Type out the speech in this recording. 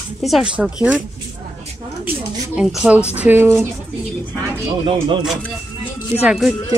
These are so cute. And clothes too. No, no, no, no. These are good.